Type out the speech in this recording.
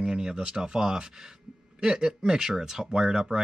Any of the stuff off, make sure it's wired up right.